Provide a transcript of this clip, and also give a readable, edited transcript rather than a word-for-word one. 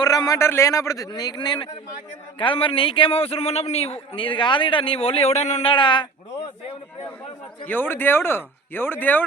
రమ్మంటారు లేనప్పుడు నీకు నేను కాదు. మరి నీకేం అవసరం ఉన్నప్పుడు నీది కాదు ఈడ. నీ ఒళ్ళు ఎవడన్నా ఉన్నాడా? ఎవడు దేవుడు? ఎవడు దేవుడు?